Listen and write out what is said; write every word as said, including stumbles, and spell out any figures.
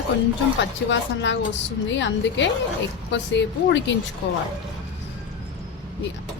కొంచెం పచ్చివాసన లాగా వస్తుంది, అందుకే ఎక్కువసేపు ఉడికించుకోవాలి.